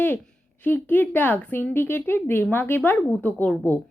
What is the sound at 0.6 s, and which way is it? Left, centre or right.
A woman's voice, left.